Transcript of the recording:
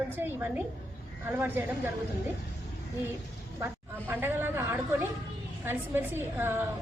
నుంచే ఇవన్నీ అలవాటు చేయడం జరుగుతుంది. ఈ పండగలాగా ఆడుకొని కలిసిమెలిసి.